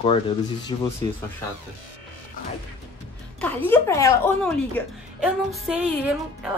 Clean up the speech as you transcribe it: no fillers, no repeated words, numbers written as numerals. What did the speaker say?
Acorda, eu desisto de você, sua chata. Ai. Tá, liga pra ela ou não liga? Eu não sei, eu não, ela.